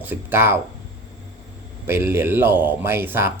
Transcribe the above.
69 เป็นเหรียญหล่อไม่ทราบ